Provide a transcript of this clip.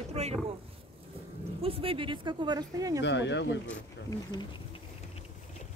Трое львов. Пусть выберет, с какого расстояния сможет. Да, я выберу. Угу.